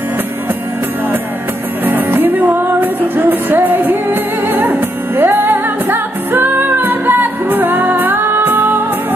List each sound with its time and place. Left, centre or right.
1.9 s music: right